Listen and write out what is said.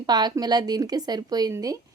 పాకం ఇలా దీనికే సరిపోయింది.